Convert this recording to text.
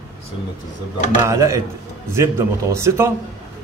سنة الزبدة. معلقه زبدة متوسطه.